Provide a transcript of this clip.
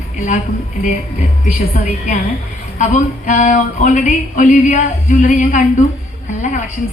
എല്ലാവർക്കും എന്റെ വിഷസ് അറിയിക്കുകയാണ്. അപ്പം already Olivia jewellery ഞാൻ കണ്ടു, നല്ല കളക്ഷൻസ്.